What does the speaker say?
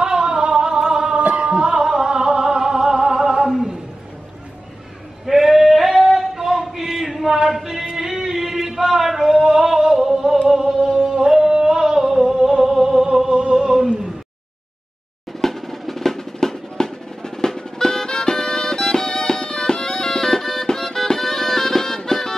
Que ton quis martirizaron.